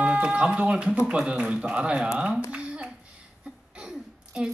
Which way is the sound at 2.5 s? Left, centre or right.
Centre.